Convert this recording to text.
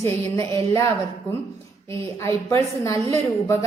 ചെയ്യുന്ന എല്ലാവർക്കും ഈ ഐപൾസ് നല്ലൊരു